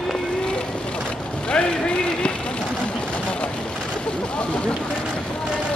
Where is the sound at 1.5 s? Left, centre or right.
Left.